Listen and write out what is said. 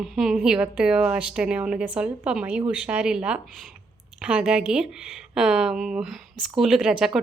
ಇವತ್ತು ಅಷ್ಟೇ, ಅವನಿಗೆ ಸ್ವಲ್ಪ ಮೈ ಹುಷಾರಿಲ್ಲ, ಹಾಗಾಗಿ ಸ್ಕೂಲಿಗೆ ರಜಾ.